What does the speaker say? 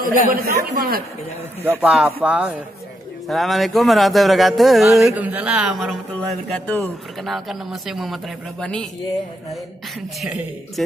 Jawabannya tinggi banget. Gak apa-apa. Assalamualaikum warahmatullahi wabarakatuh. Waalaikumsalam warahmatullahi wabarakatuh. Perkenalkan, nama saya Muhammad Rai Prabani. Anjay.